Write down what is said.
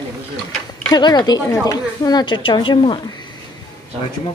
Thế có rồi tí, nó cho cho mà.